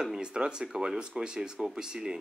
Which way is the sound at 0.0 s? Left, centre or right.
Right.